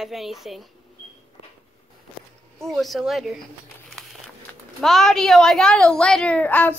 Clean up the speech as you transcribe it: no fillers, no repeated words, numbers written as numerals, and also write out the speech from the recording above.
Anything. Ooh, it's a letter. Mario, I got a letter out.